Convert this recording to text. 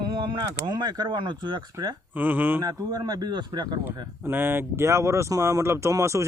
હું હમણાં ઘઉંમાંય કરવાનો છું એક સ્પ્રે હમ હમ અને આ તુવેરમાં બીજો સ્પ્રે કરવો છે. અને ગયા વર્ષમાં મતલબ ચોમાસું.